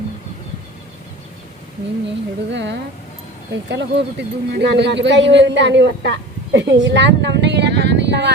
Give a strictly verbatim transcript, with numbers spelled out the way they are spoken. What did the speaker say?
ನಿನ್ನೆ ಹಿಡ್ದ ಕೈಕಾಲ ಹೋಗ್ಬಿಟ್ಟಿದ್ದು ಮಾಡಿ. ನನ್ಗೆ ಅದಕ್ಕ ಇಳಿತಾನ ಇವತ್ತ, ಇಲ್ಲ ಅಂದ್ರೆ ನಮ್ಮನ್ನ ಇಳ್ಯಾಕ.